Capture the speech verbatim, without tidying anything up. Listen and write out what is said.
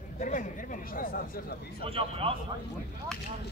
Drveni, drveni.